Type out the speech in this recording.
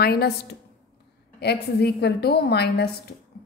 -2. X is equal to -2.